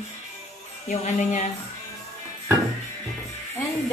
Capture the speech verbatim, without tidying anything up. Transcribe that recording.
Yung ano niya. And